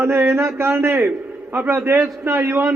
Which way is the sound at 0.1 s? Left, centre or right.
Right.